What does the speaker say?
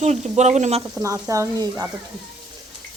চুল বরাবর মাথাতে না আছে আর নিয়ে আদত।